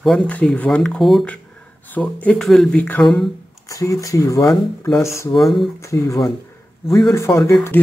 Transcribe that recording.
131 code. So it will become 331 plus 131. We will forget.